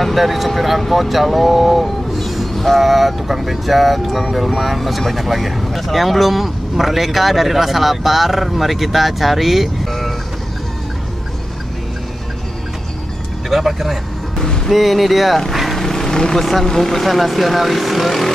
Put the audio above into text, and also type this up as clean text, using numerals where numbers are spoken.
Dari supir angkot, calo, tukang beca, tukang delman, masih banyak lagi ya. Yang belum merdeka dari rasa lapar, mari kita cari. Di mana parkirnya? Nih, ini dia bungkusan-bungkusan nasionalisme.